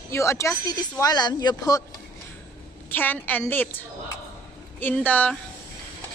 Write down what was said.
You adjust this volume, you put can and lid in the.